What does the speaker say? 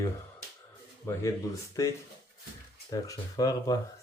Багет блистить. Так що фарба.